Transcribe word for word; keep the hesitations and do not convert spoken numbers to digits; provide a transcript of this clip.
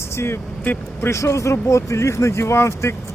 Ти прийшов з роботи, ліг на диван, втик.